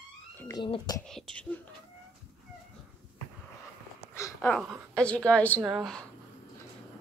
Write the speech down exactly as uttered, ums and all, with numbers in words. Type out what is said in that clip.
Maybe in the kitchen. Oh, as you guys know,